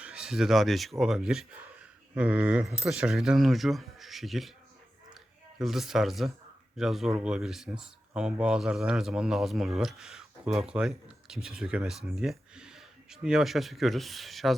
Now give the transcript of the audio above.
Sizde daha değişik olabilir. Arkadaşlar vidanın ucu şu şekil. Yıldız tarzı. Biraz zor bulabilirsiniz. Ama bazılardan her zaman lazım oluyorlar. Kolay kolay kimse sökemesin diye. Şimdi yavaş yavaş söküyoruz. Şarj